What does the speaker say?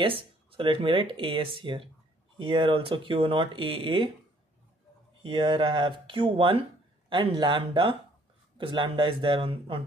So let me write AS here. Here also Q naught AA. Here I have Q1 and lambda, because lambda is there on